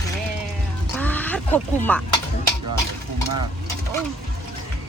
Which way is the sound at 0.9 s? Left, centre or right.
Centre.